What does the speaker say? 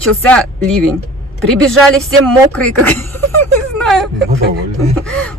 Начался ливень. Прибежали все мокрые, как не знаю. Ну, довольные.